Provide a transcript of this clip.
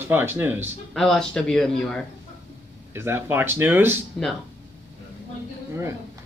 Fox News. I watch WMUR. Is that Fox News? No. All right.